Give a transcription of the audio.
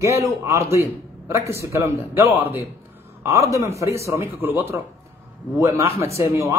جاله عرضين، ركز في الكلام ده، جاله عرضين، عرض من فريق سيراميكا كليوباترا ومع أحمد سامي.